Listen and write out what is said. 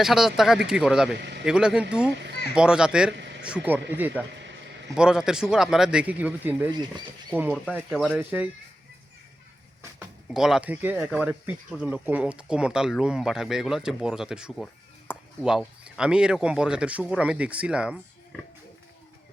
60,000 টাকা বিক্রি করা যাবে। এগুলো কিন্তু বড় জাতের শুকর। এই যে এটা বড় জাতের শুকর, আপনারা দেখে কিভাবে চিনবে? এই যে কোমরটা একেবারে সেই গলা থেকে একেবারে পিঠ পর্যন্ত কোমরটা লম্বা থাকবে। এগুলো হচ্ছে বড় জাতের শুকর। ওয়াও, আমি এরকম বড় জাতের শুকর আমি দেখছিলাম।